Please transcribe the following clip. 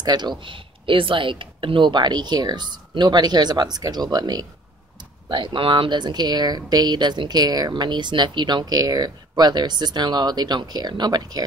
Schedule. It's like nobody cares. Nobody cares about the schedule but me. Like, my mom doesn't care. Bae doesn't care. My niece, nephew don't care. Brother, sister-in-law, they don't care. Nobody cares.